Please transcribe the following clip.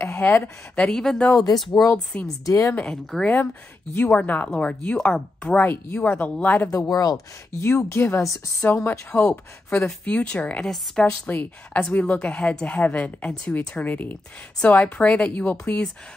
ahead, that even though this world seems dim and grim, you are not, Lord. You are bright. You are the light of the world. You give us so much hope for the future, and especially as we look ahead to heaven and to eternity. So I pray that you will please